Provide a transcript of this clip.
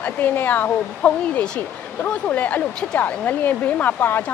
အတင်းတွေကဟိုဘုန်းကြီးတွေရှိသူတို့ဆိုလဲအဲ့လိုဖြစ်ကြတယ်ငလျင်ဘေးမှာပါကြ။